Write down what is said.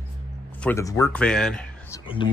For the work van.